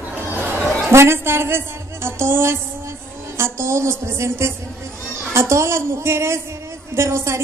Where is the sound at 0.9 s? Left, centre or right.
Right.